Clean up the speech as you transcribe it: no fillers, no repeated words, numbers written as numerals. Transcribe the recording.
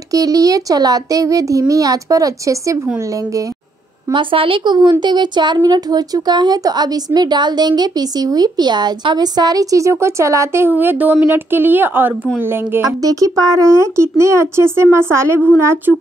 के लिए चलाते हुए धीमी आंच पर अच्छे से भून लेंगे। मसाले को भूनते हुए 4 मिनट हो चुका है, तो अब इसमें डाल देंगे पीसी हुई प्याज। अब इस सारी चीजों को चलाते हुए 2 मिनट के लिए और भून लेंगे। अब देख ही पा रहे हैं कितने अच्छे से मसाले भुना चुके।